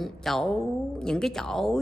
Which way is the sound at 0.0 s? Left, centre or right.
Centre.